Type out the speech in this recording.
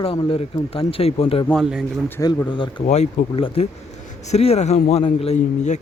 இருக்கும் தஞ்சை போன்ற விமான நிலையங்களும் செயல்படுவதற்கு வாய்ப்பு உள்ளது. சிறிய ரக விமானங்களையும்.